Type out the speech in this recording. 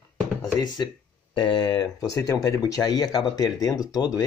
Às vezes você tem um pé de butiá aí e acaba perdendo todo